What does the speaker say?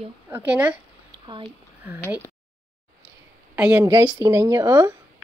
Okay na? Hi. Hi. Ayan guys, tingnan nyo oh.